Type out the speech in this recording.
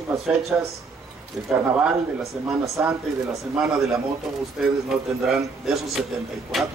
Fechas del carnaval, de la Semana Santa y de la Semana de la Moto, ustedes no tendrán de esos 74.